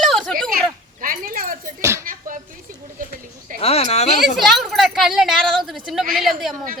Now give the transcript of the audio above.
ஒரு சொட்டு விடுறோம். கண்ணுல ஒரு சொட்டு இல்லைன்னா பீசி குடுக்க சொல்லி கொடுத்தேன். நான் அதான் பீஸ்லாம் கொடுக்கக்கூடாது, கண்ணுல நேரா தான் ஊத்தணும். சின்ன பிள்ளையில இருந்து அம்மா.